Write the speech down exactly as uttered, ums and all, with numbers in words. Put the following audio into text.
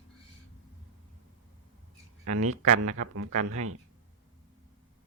อันนี้กันนะครับผมกันให้